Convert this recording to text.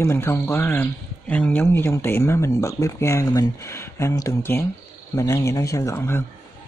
Mình không có ăn giống như trong tiệm á, mình bật bếp ga rồi mình ăn từng chén, mình ăn vậy nó sẽ gọn hơn.